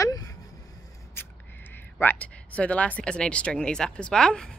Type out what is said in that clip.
Right, so the last thing is I need to string these up as well.